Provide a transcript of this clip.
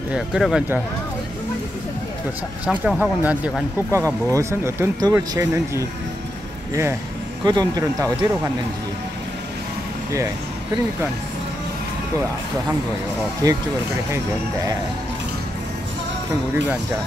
예, 그래가 이제 그 상장하고 난 뒤에 국가가 무슨 어떤 덕을 취했는지, 예, 그 돈들은 다 어디로 갔는지, 예, 그러니까 그 한 거예요. 계획적으로 그래 해야 되는데, 그럼 우리가 이제.